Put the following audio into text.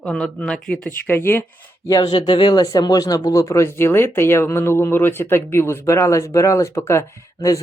Он одна квіточка є. Я вже дивилася, можна було б розділити. Я в минулому році так білу збиралась, збиралась, поки не.